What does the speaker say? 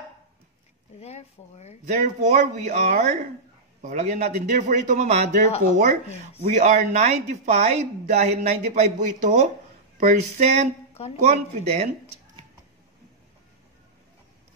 Therefore, Therefore, we are, oh, lagyan natin, therefore ito, mama, therefore, we are 95, dahil 95 po ito, percent confident.